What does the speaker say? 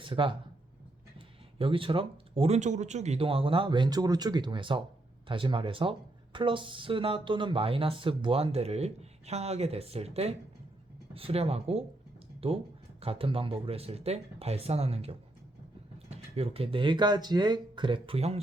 X가 여기처럼 오른쪽으로 쭉 이동하거나 왼쪽으로 쭉 이동해서, 다시 말해서 플러스나 또는 마이너스 무한대를 향하게 됐을 때 수렴하고 또 같은 방법으로 했을 때 발산하는 경우, 이렇게 네 가지의 그래프.